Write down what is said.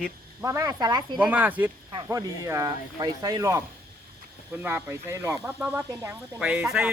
บ่มาสารสิ บ่มาสิทธิ์ ค่ะ พอดีไปใส่รอบเพิ่นว่าไปใส่รอบ บ่เป็นหยังบ่เป็นหยัง ไปใส่